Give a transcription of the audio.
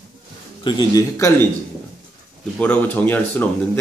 그렇게 이제 헷갈리지. 뭐라고 정의할 수는 없는데.